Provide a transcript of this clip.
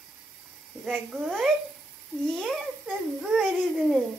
Is that good? Yes, that's good, isn't it?